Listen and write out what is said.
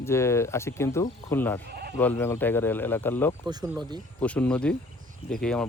যে আশিক কিন্তু খুলনার রয়্যাল বেঙ্গল টাইগার এলাকার লোক, পশুর নদী। পশুর নদী দেখেই আমার।